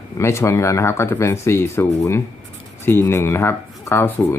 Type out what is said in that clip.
ไม่ชนกันนะครับ ก็จะเป็น 40 41 นะครับ 90